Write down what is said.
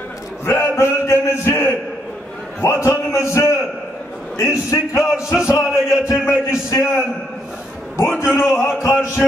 Ve bölgemizi, vatanımızı istikrarsız hale getirmek isteyen bu güruha karşı.